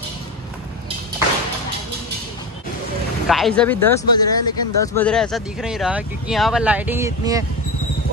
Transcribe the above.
Guys अभी 10 बज रहे हैं, लेकिन 10 बज रहे हैं ऐसा दिख नहीं रहा क्योंकि यहाँ पर लाइटिंग इतनी है।